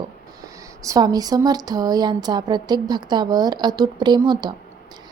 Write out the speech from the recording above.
स्वामी समर्थ यांचा प्रत्येक भक्तावर अतूट प्रेम होतं.